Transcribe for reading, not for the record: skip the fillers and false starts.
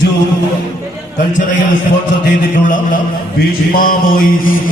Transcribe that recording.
Cultural sponsor ചെയ്തിട്ടുള്ള Bhishma boys.